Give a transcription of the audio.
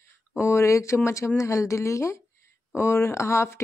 और 1 चम्मच हमने हल्दी ली है और हाफ।